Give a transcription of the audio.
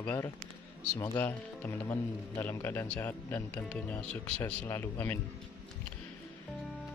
Kabar? Semoga teman-teman dalam keadaan sehat dan tentunya sukses selalu. Amin.